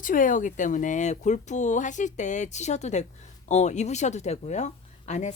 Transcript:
스포츠웨어이기 때문에 골프 하실 때 치셔도 되고, 입으셔도 되고요. 안에.